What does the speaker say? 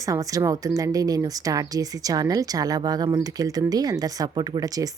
సంవత్సరం అవుతుందండి నేను స్టార్ట్ చేసి ఛానల్ చాలా బాగా ముందుకెళ్తుంది. అందరు సపోర్ట్ కూడా చేస్తున్నారు.